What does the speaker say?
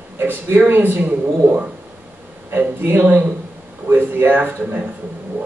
Experiencing war and dealing with the aftermath of war.